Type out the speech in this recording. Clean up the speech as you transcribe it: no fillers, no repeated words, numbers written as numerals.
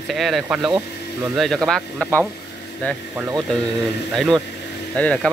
Sẽ đây khoan lỗ luồn dây cho các bác nắp bóng. Đây, khoan lỗ từ đấy luôn. Đấy là các.